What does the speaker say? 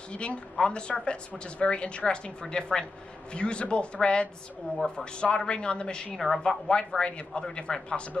Heating on the surface, which is very interesting for different fusible threads or for soldering on the machine or a wide variety of other different possibilities.